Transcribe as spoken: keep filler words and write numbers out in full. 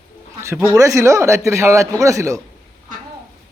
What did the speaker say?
সে পুকুরে ছিল রাত্রে, সারা রাত পুকুরে ছিল।